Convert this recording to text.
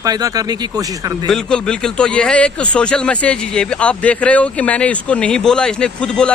पैदा करने की कोशिश करते हैं। बिल्कुल बिल्कुल। तो ये है एक सोशल मैसेज, ये भी आप देख रहे हो कि मैंने इसको नहीं बोला, इसने खुद बोला।